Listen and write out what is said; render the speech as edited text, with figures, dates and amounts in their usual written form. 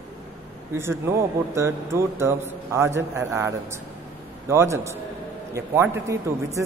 You should know about the two terms argent and ardent. Dogent, a quantity to which